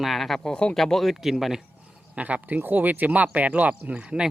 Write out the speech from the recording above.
หน้านะครับก็คงจะบ่อึดกินไปนี่ นะครับ ถึงโควิดจะมา8รอบใน